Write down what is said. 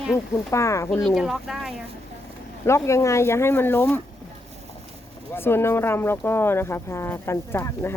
รูปคุณป้าคุณลุง จะล็อกได้อะ ล็อกยังไงอย่าให้มันล้ม ส่วนนางรำเราก็นะคะ พากันจัดนะคะ